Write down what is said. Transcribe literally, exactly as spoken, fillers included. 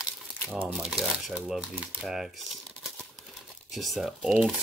Oh my gosh, I love these packs. Just that old